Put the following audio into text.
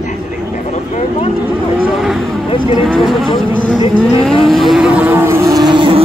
Let's get into it.